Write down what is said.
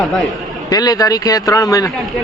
પહેલી તારીખે 3 મહિના.